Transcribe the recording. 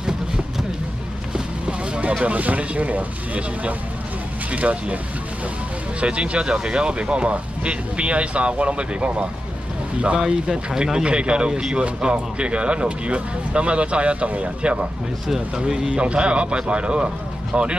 后壁就剩你收尔，一个收掉，收掉一个。水晶车条起来我袂看嘛，你边仔彼三我拢欲袂看嘛。礼拜一在台南有客起来就有机会，哦，客起来咱就有机会，咱莫阁早遐转去啊，忝啊。没事啊，W1。用台仔我排排就好啊。哦，你。